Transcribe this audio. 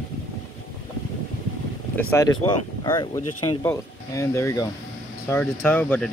This side as well. All right, we'll just change both. And there we go. It's hard to tell, but it